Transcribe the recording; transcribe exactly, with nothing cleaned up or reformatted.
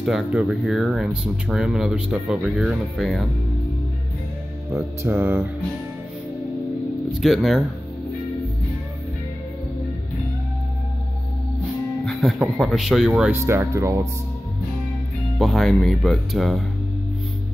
Stacked over here and some trim and other stuff over here in the fan. But uh, it's getting there. I don't want to show you where I stacked it all. It's behind me, but uh,